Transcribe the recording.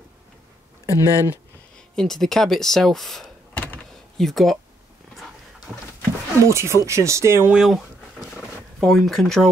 And then into the cab itself, you've got multifunction steering wheel, volume control.